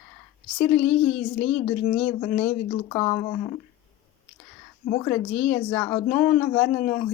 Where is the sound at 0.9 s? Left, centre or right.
Left.